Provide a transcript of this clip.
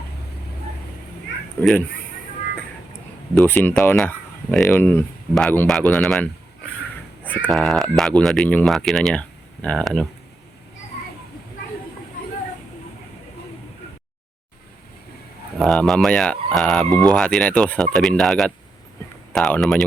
Yun. 12 taon na. Ngayon, bagong-bago na naman. Saka bago na din yung makina niya na ano. Mamaya, bubuhatin na ito sa tabing dagat. Tao naman yung